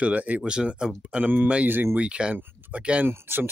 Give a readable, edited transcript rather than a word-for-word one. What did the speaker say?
It was an amazing weekend. Again, some.